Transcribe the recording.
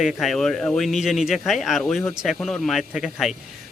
খায়, ওই নিজে নিজে খায়, আর ওই হচ্ছে এখন ওর মায়ের থেকে খায়।